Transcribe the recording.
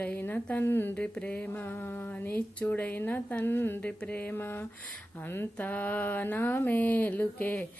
తండ్రి ప్రేమ, నిత్యుడైన తండ్రి ప్రేమ, అంతా నా మేలుకే.